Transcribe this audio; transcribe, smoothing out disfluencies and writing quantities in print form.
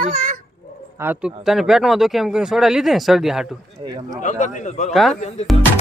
હા, તું તને પેટમાં દુખે એમ કરીને સોડા લીધી ને શરદી હાટું કા?